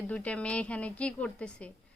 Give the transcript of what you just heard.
দুইটা মেয়ে এখানে কি করতেছে।